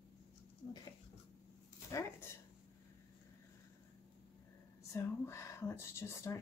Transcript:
Okay. All right. So let's just start.